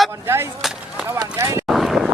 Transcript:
ก่อนใจระหว่างใจ